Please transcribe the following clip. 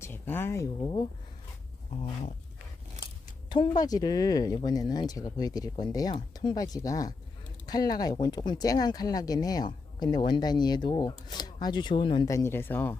제가 요 통바지를 이번에는 제가 보여드릴 건데요. 통바지가 칼라가 요건 조금 쨍한 칼라긴 해요. 근데 원단이 얘도 아주 좋은 원단이라서.